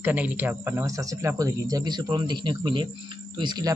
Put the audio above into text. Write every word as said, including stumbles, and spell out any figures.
करने के लिए क्या करना होगा, सबसे पहले आपको देखिए जब भी प्रॉब्लम देखने को मिले तो इसके लिए।